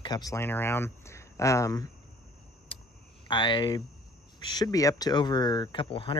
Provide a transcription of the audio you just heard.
Cups laying around. I should be up to over a couple hundred.